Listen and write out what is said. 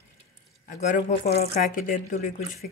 Agora eu vou colocar aqui dentro do liquidificador.